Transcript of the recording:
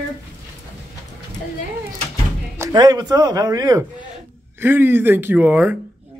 Hello. Hey, what's up? How are you? Who do you think you are?